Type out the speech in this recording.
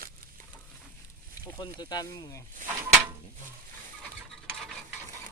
ผู้คนจะตามไม่เหมื่อย